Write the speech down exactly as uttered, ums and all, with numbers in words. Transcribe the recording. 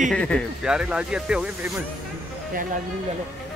प्यारे लाल जी अच्छे हो गए फेमस। प्यारे लाल जी ले लो।